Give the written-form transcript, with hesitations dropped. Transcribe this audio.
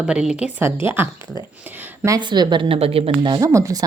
ಬರೀಲಿಕ್ಕೆ ಸಾಧ್ಯ ಆಗ್ತದೆ. ಮ್ಯಾಕ್ಸ್ ವೆಬರ್ನ ಬಗ್ಗೆ ಬಂದಾಗ ಮೊದಲು.